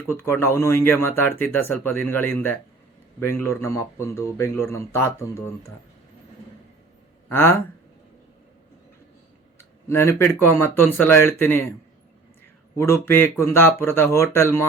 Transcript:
ಕೂತ್ಕೊಂಡು ಅವನು ಹಿಂಗೆ ಮಾತಾಡ್ತಿದ್ದ ಸ್ವಲ್ಪ ದಿನಗಳ ಹಿಂದೆ, ಬೆಂಗಳೂರು ನಮ್ಮ ಅಪ್ಪಂದು, ಬೆಂಗಳೂರು ನಮ್ಮ ತಾತಂದು ಅಂತ. ಆ ನೆನಪಿಟ್ಕೋ, ಮತ್ತೊಂದ್ಸಲ ಹೇಳ್ತೀನಿ, ಉಡುಪಿ ಕುಂದಾಪುರದ ಹೋಟೆಲ್.